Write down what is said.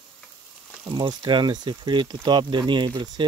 Tá mostrando esse frito top de linha aí pra você.